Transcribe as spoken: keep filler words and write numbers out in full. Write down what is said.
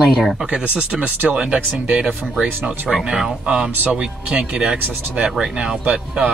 Later. Okay, the system is still indexing data from Gracenotes right Okay. now, um, so we can't get access to that right now, but uh,